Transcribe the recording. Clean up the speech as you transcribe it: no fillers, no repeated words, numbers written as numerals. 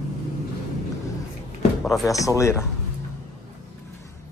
Bora ver a soleira.